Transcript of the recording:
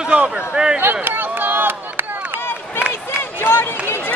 Over. Very good. Good girl, Soph. Good girl. Okay, face in, Jordan. Get your